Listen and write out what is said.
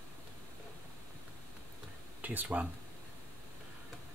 Test one.